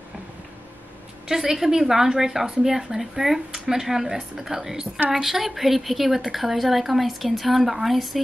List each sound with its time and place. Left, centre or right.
1.3 s a woman's voice: centre